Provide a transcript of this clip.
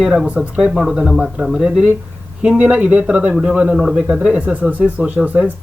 ಹಾಗೂ ಸಬ್ಸ್ಕ್ರೈಬ್ ಮಾಡೋದನ್ನು ಮಾತ್ರ ಮರೆಯದಿರಿ. ಹಿಂದಿನ ಇದೇ ಥರದ ವಿಡಿಯೋಗಳನ್ನು ನೋಡಬೇಕಾದ್ರೆ SSLC social science.